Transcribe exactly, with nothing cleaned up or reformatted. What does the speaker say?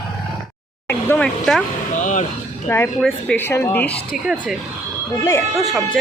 একদম একটা রায়পুরের special dish, ঠিক আছে? বুবলাই এত সব।